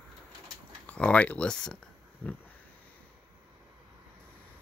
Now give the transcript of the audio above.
Alright, listen.